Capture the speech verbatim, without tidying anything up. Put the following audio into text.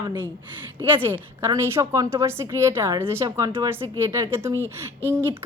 নেই, ঠিক আছে? কারণ এইসব কন্ট্রোভার্সি ক্রিয়েটার, যেসব কন্ট্রোভার্সি ক্রিয়েটারকে তুমি ইঙ্গিত।